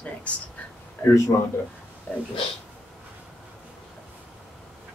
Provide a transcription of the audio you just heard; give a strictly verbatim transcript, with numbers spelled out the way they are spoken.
Next. Here's Rhonda. Okay.